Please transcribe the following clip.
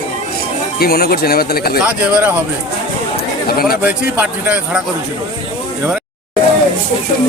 কি মনে করছেন এবার তাহলে কাজ এবারে হবে। আমরা বেশি পার্টিটাকে খাড়া করেছিল এবারে।